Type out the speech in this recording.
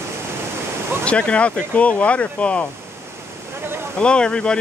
Checking out the cool waterfall. Hello, everybody.